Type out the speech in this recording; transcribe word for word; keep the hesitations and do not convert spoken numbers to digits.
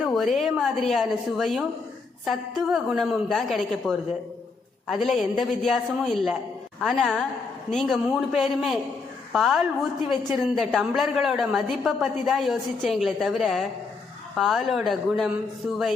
ஒரே மாதிரியான சுவையும் சத்துவ குணமும் தான் கிடைக்க போகிறது. அதில் எந்த வித்தியாசமும் இல்லை. ஆனால் நீங்கள் மூணு பேருமே பால் ஊற்றி வச்சிருந்த டம்ளர்களோட மதிப்பை பற்றி தான் யோசிச்சீங்களே தவிர பாலோட குணம், சுவை.